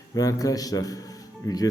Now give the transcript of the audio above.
Ve arkadaşlar, ücret